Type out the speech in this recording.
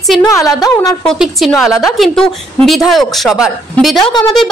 চিহ্ন আলাদা, ওনার প্রতীক চিহ্ন আলাদা, কিন্তু বিধায়ক সবার। বিধায়ক আমাদের।